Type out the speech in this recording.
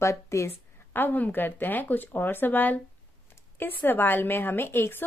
32। अब हम करते हैं कुछ और सवाल। इस सवाल में हमें एक सौ